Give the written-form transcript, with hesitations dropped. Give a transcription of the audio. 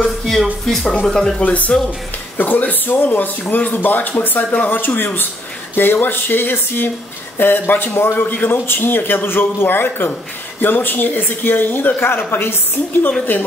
Coisa que eu fiz para completar minha coleção, eu coleciono as figuras do Batman que saem pela Hot Wheels. E aí eu achei esse Batmóvel aqui que eu não tinha, que é do jogo do Arkham. E eu não tinha esse aqui ainda, cara, eu paguei R$ 5,99.